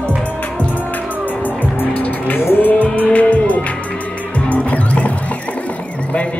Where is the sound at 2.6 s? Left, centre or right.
Left.